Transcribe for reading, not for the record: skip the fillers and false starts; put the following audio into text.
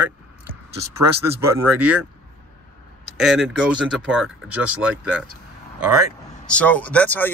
Just press this button right here and it goes into park just like that. All right, so that's how you